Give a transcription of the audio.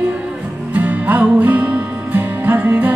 青い風が。